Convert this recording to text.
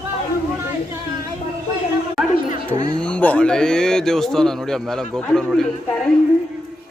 ತುಂಬ ಹಳೇ ದೇವಸ್ಥಾನ ನೋಡಿ, ಆ ಮೇಲೆ ಗೋಪುರ ನೋಡಿ.